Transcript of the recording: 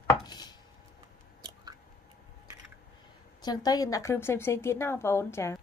ចឹងទៅយើងដាក់គ្រឿងផ្សេងផ្សេងទៀតណាបងប្អូនចា។